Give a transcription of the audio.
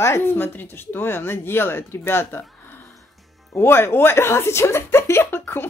Смотрите, что она делает, ребята. Ой, ой, а зачем ты тарелку?